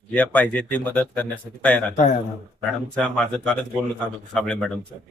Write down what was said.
जे पाहिजे ते मदत करण्यासाठी तयार आहे. तयार आहे. मॅडमचा माझं कालच बोलणं झालं होतं साबळे मॅडमचं.